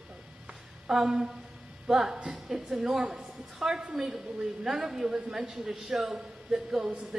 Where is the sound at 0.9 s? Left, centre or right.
Centre.